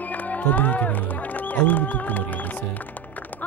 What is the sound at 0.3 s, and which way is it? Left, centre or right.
Speech, left.